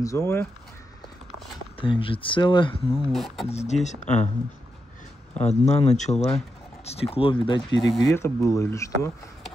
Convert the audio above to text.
Линзовая. Также целая. Ну вот здесь, одна начала, стекло, видать, перегрето было или что.